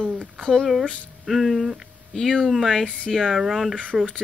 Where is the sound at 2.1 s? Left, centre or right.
Centre.